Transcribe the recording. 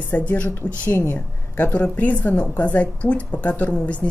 Содержит учение, которое призвано указать путь, по которому вознесется.